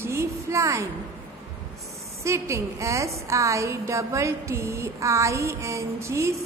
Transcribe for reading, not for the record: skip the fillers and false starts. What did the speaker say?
G, flying. Sitting, S I T T I N G.